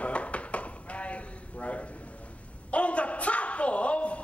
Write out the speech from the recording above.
Right. On the top of.